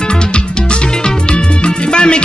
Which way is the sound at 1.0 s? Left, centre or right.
Left.